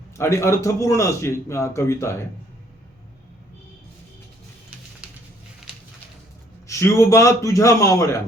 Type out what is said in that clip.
आणि अर्थपूर्ण अशी कविता आहे. शिवबा तुझ्या मावळ्यानं.